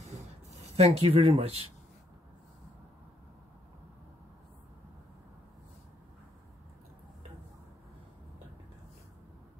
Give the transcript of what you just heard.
Thank you very much.